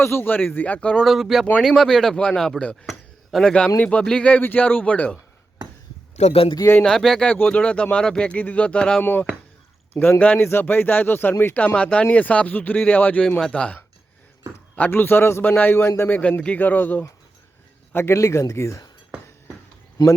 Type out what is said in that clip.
શું કરી હતી? આ કરોડો રૂપિયા પાણીમાં વેડફવાના આપણે. અને ગામની પબ્લિકે વિચારવું પડે તો ગંદકી અહીં ના ફેંકાય. ગોદડો તમારો ફેંકી દીધો તળાવમાં. ગંગાની સફાઈ થાય તો શર્મિષ્ઠા માતાની સાફ સુથરી રહેવા જોઈએ. માતા આટલું સરસ બનાવ્યું હોય ને તમે ગંદકી કરો છો. આ કેટલી ગંદકી છે.